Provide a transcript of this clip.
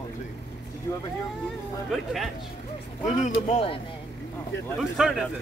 Did you ever hear of Lululemon? Good catch. Lululemon. Whose turn is it?